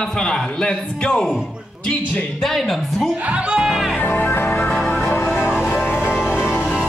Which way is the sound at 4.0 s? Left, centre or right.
Left.